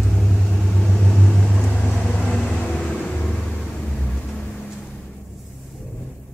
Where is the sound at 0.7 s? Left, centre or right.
Centre.